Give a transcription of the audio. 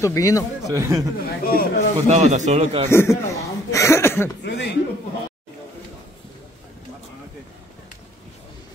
Tobino. Sì. Portava da solo, caro.